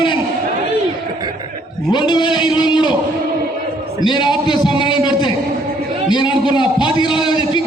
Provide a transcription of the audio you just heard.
2023 నేను ఆత్మీయ సమ్మేళనం పెడితే నేను అనుకున్న పాతిక రాజు చెప్పి.